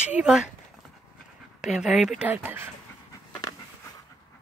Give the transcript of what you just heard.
Sheba. Being very protective.